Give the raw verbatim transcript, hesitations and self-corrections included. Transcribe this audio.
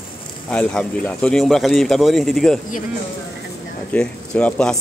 Alhamdulillah. So ni umrah kali pertama ni, ketiga. Ya, betul. Alhamdulillah. Okey. So apa hasil?